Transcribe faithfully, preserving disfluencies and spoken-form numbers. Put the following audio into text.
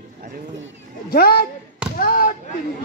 अरे। झट।